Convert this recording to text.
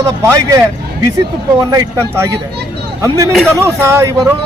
ಬಾಯಿಗೆ ಬಿಸಿ ತುಪ್ಪವನ್ನ ಇಟ್ಟಂತಾಗಿದೆ. ಅಂದಿನಿಂದಲೂ ಸಹ ಇವರು.